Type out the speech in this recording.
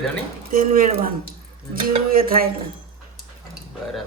નહીં? તેલ વેડવાનું, જીરું એ થાય એટલે. બરાબર.